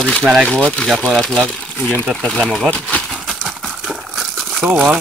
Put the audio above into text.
Az is meleg volt, gyakorlatilag úgy öntötted le magad. Szóval.